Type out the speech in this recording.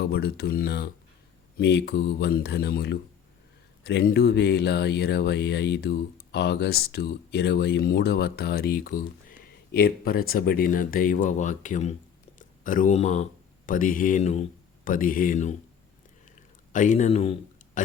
బడుతున్న మీకు వందనములు. 2025 ఆగస్టు 23వ తారీఖు ఏర్పరచబడిన దైవవాక్యం రోమా 15:15. అయినను.